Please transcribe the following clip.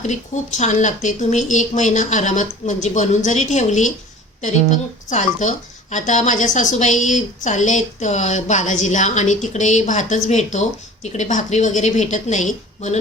भाकरी खूप छान लागते. तुम्ही एक महिना आरामात म्हणजे बनवून जरी ठेवली तरी पण चालतं. आता माझ्या सासूबाई चालले आहेत बालाजीला आणि तिकडे भातच भेटतो, तिकडे भाकरी वगैरे भेटत नाही म्हणून.